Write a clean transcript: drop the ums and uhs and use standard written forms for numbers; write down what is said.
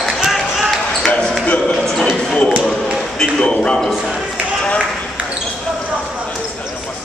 Pass is good by 24, Nico Robinson.